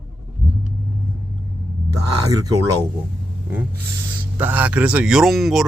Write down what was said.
딱 이렇게 올라오고, 응? 딱 그래서 요런 거를.